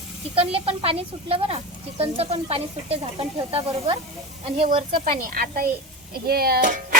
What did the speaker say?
चिकनले पण पाणी सुटलं बरं, चिकनचं पण पाणी सुटते झाकण ठेवता बरोबर. आणि हे वरचं पाणी आता हे.